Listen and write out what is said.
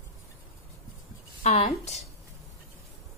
And.